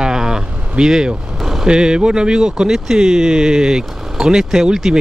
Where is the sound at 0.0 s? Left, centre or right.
Centre.